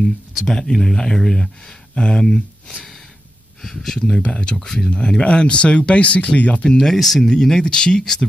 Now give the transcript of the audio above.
Tibet, you know, that area. Should know better geography than that. Anyway, so basically I've been noticing that, you know, the cheeks, the